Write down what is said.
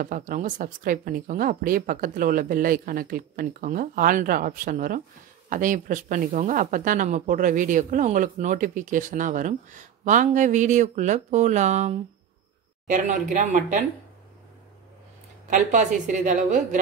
பார்க்குறவங்க சப்ஸ்கிரைப் பண்ணிக்கோங்க. அப்படியே பக்கத்தில் உள்ள பெல் ஐக்கானை கிளிக் பண்ணிக்கோங்க. ஆல்ன்ற ஆப்ஷன் வரும், அதையும் ப்ரெஸ் பண்ணிக்கோங்க. அப்போ தான் நம்ம போடுற வீடியோக்கள் உங்களுக்கு நோட்டிஃபிகேஷனாக வரும். வாங்க வீடியோக்குள்ளே போகலாம். 200 கிராம் மட்டன், கல்பாசி சிறிதளவு,